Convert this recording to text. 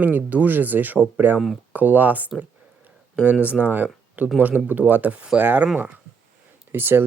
Мені дуже зайшов, прям класний. Ну, я не знаю. Тут можна будувати ферма. Дивіться.